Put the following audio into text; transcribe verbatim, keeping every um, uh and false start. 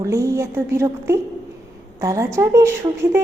হলেই এত বিরক্তি, তালাচাবির সুবিধে।